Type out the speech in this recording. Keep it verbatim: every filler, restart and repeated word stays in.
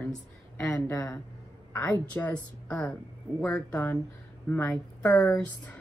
And uh, I just uh, worked on my first.